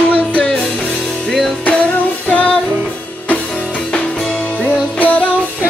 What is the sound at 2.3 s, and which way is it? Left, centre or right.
Music, left.